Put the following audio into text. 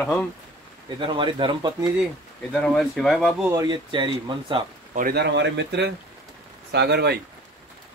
हम इधर हमारी धर्म पत्नी जी, इधर हमारे शिवाय बाबू और ये चेरी मनसा, और इधर हमारे मित्र सागर भाई।